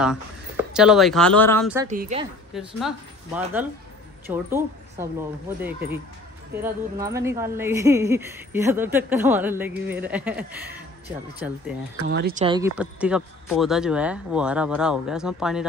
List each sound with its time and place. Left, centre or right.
0.0 s speech: centre
1.9 s a woman's voice: right
2.5 s a woman's voice: centre
11.4 s speech: centre
12.1 s speech: right
12.4 s speech: centre
12.7 s speech: centre